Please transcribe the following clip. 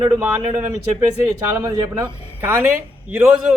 మా అన్నుడు అని చెప్పేసి చాలామంది చెప్పినాం. కానీ ఈరోజు